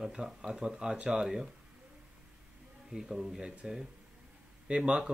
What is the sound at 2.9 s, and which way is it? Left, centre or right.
Speech, centre.